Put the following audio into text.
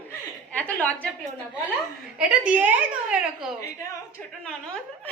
এত লজ্জা পেও না, বলো। এটা দিয়েই দেবো এরকম। এটা আমার ছোট ননদ।